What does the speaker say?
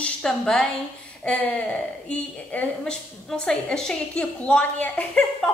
Também, mas não sei, achei aqui a colónia.